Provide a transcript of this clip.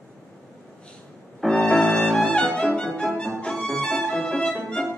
(no speech)